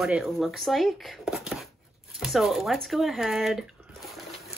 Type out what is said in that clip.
What it looks like. So let's go ahead.